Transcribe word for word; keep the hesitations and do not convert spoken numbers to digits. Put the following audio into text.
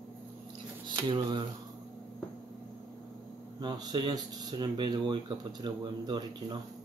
Silver. No, sedemsto sedem bé dva potrebujem do riti, no.